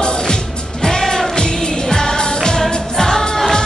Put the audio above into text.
Here we have a